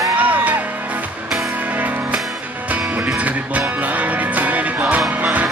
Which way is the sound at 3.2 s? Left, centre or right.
Right.